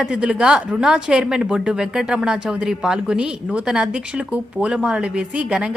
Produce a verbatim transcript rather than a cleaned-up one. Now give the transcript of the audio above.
అతిథులుగా రుణా చైర్మన్ బొడ్డు వెంకటరమణ చౌదరి పాల్గొని నూతన అధ్యక్షులకు పూలమాలలు వేసి ఘనంగా.